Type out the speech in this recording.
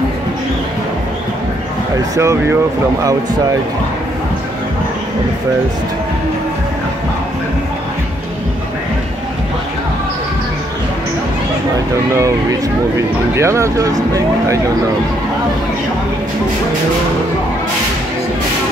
I saw you from outside on first. I don't know which movie. Indiana Jones, maybe? I don't know.